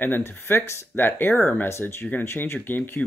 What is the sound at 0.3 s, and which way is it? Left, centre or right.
Speech, left.